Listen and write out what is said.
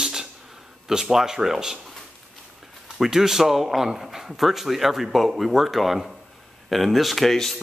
The splash rails. We do so on virtually every boat we work on, and in this case,